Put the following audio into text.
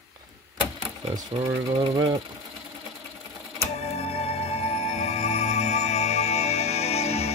Fast forward a little bit.